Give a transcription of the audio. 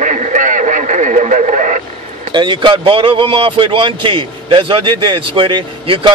One key, I'm back quiet. And you cut both of them off with one key. That's what you did, Squiddy. You cut.